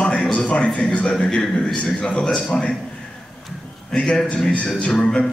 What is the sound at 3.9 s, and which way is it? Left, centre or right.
A man's voice, centre.